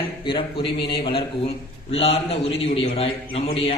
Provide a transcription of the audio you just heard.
பிறப்புரிமையினை வளர்க்கவும் உள்ளார்ந்த உறுதியுடையவராய் நம்முடைய.